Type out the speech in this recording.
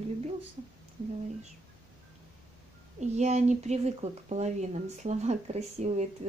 Влюбился, говоришь? Я не привыкла к половинам, слова красивые.